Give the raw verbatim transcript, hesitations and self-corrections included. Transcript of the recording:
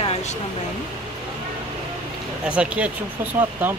Reais também. Essa aqui é tipo se fosse uma tampa.